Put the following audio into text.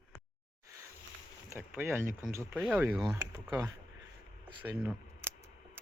Так, паяльником запаяв його, поки сильно.